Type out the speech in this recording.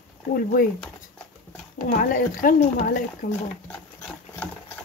والبيض ومعلقة خل ومعلقة كمبون.